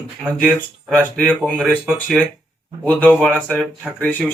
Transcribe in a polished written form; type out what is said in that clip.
म्हणजेच राष्ट्रीय काँग्रेस पक्ष, उद्धव बाळासाहेब ठाकरे.